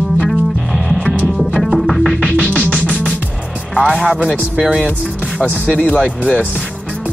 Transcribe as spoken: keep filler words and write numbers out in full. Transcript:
I haven't experienced a city like this.